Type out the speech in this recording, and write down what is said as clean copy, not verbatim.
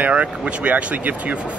Generic, which we actually give to you for